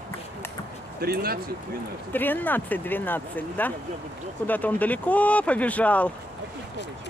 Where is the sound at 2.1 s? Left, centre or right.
Centre.